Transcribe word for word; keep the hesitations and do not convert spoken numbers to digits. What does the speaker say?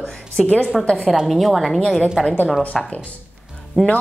Si quieres proteger al niño o a la niña, directamente no lo saques. No.